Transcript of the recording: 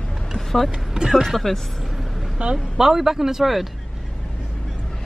The fuck? Post office. Huh? Why are we back on this road?